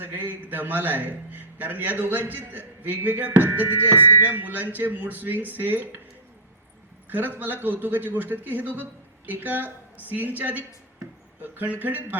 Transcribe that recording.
सगळे एक धमाल आहे, कारण या दोघांची वेगवेगळ्या पद्धतीचे सगळ्या मुलांचे मूड स्विंग्स हे खरंच मला कौतुकाची गोष्ट आहे की हे दोघं एका सीनच्या आधी खणखणीत.